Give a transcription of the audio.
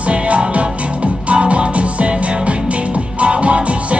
Say I love you. I want you say marry me. I want you say.